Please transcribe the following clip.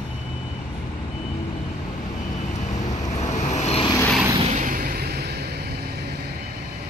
(no speech)